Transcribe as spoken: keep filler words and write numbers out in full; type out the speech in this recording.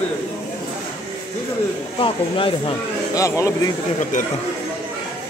Ka ko nai de ha. Ah, kalau bidang pakai kata.